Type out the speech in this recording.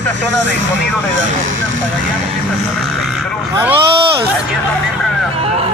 Esta zona de sonido de las bocinas para allá, porque esta zona es peligrosa. ¡Vamos! Aquí es donde entran las